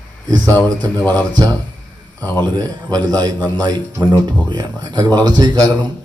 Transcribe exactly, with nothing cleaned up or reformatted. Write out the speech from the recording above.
ഈ സ്ഥാപനത്തിന്റെ വളർച്ച ആ, വളരെ വലുതായി നന്നായി മുന്നോട്ട് പോവുകയാണ്. അതിന്റെ വളർച്ചയ്ക്ക് കാരണം.